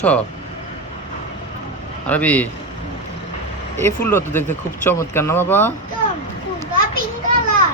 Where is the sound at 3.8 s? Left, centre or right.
Centre.